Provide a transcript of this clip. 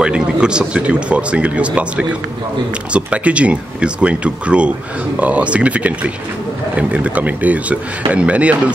Providing the good substitute for single-use plastic. So packaging is going to grow significantly in the coming days, and many a